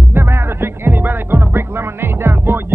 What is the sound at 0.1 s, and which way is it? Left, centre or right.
Music, right.